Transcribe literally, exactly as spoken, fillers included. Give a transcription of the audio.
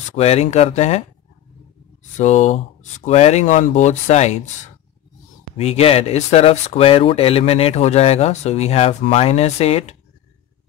Squaring करते हैं। So squaring on both sides we get, इस तरफ square root eliminate हो जाएगा, so we have minus eight.